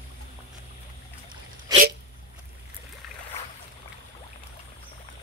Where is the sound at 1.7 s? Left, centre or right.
Centre.